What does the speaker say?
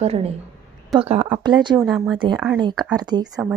करणे. बघा, आपल्या जीवनामध्ये अनेक आर्थिक समस्या.